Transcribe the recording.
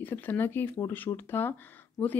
ये सब सना की फ़ोटोशूट था, बहुत ही।